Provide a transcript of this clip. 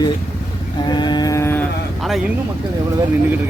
ஆனால் இன்னும் மக்கள் எவ்வளோ பேர் நின்றுக்கிட்டு.